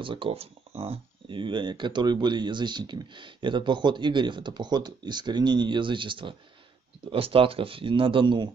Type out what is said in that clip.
Казаков, которые были язычниками. И этот поход Игорев, это поход искоренения язычества, остатков и на Дону.